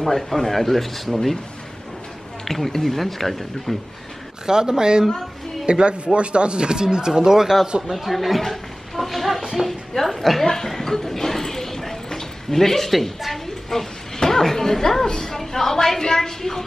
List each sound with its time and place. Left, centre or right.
0.0 s speech: centre
2.4 s a woman's voice: centre
4.5 s speech: right
7.8 s speech: centre
9.4 s a sound: centre
9.7 s a woman's voice: centre
10.4 s a sound: centre
12.9 s a woman's voice: centre